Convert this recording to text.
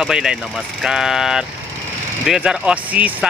सबैलाई नमस्कार। 2080 साल।